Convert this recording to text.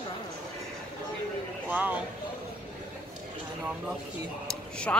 Wow. I know I'm lucky. Sean.